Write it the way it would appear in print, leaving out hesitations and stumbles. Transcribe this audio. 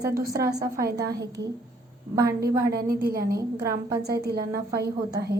याचा दुसरा असा फायदा आहे की भांडी भाड्याने दिल्याने ग्रामपंचायतीला नफाही होत आहे.